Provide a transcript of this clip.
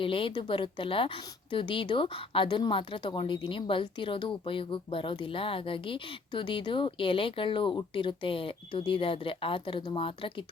ಎಳೆದು ಬರುತ್ತಲ್ಲ ತುದಿದು, ಅದನ್ನು ಮಾತ್ರ ತೊಗೊಂಡಿದ್ದೀನಿ. ಬಲ್ತಿರೋದು ಉಪಯೋಗಕ್ಕೆ ಬರೋದಿಲ್ಲ. ಹಾಗಾಗಿ ತುದಿದು ಎಲೆಗಳು ಹುಟ್ಟಿರುತ್ತೆ ತುದಿದಾದರೆ, ಆ ಥರದ್ದು ಮಾತ್ರ.